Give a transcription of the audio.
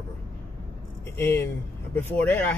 And before that, I